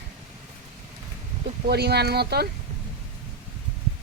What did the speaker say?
একটু পরিমাণ মতন।